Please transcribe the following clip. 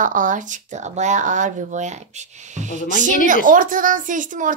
Ağır çıktı. Bayağı ağır bir boyaymış. O zaman Şimdi yenidir. Ortadan seçtim.